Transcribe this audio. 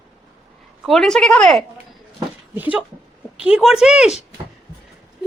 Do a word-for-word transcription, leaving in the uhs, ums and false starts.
Cold ড্রিঙ্কসটা কে খাবে? দেখেছো কি করছিস?